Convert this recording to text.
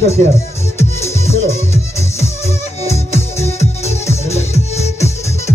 चलो।